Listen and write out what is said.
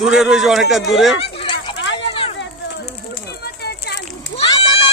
দূরে রয়েছে, অনেকটা দূরে।